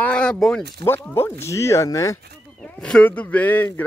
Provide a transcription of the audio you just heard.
Ah, bom dia, né? Tudo bem? Tudo bem,